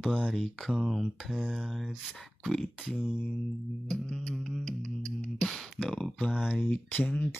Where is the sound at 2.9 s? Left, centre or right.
Centre.